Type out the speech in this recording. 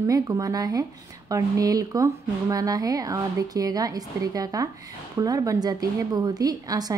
में घुमाना है और नेल को घुमाना है और देखिएगा इस तरीका का फुलर बन जाती है बहुत ही आसानी।